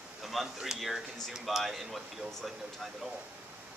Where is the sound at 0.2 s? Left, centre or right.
Centre.